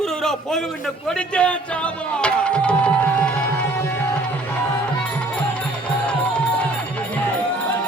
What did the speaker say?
போக வேண்டும். கொடுத்தேன் சாபம்.